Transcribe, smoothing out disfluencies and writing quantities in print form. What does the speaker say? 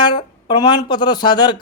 प्रमाणपत्र सादर.